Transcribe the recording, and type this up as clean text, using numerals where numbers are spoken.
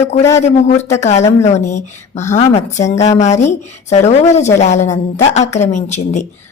కూడా అది ముహూర్త కాలంలోనే మహామత్స్యంగా మారి సరోవర జలాలనంతా ఆక్రమించింది.